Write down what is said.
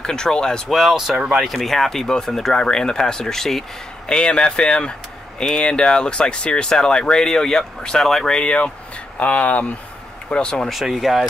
Control as well, so everybody can be happy both in the driver and the passenger seat. AM, FM, and looks like Sirius satellite radio. Yep, or satellite radio. What else I want to show you guys?